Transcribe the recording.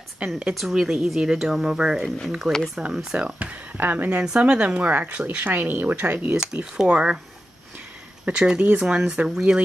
And it's really easy to do them over and glaze them. So, and then some of them were actually shiny, which I've used before, which are these ones, the really